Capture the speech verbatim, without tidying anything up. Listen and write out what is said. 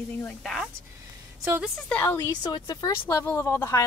Anything like that. So this is the L E, so it's the first level of all the high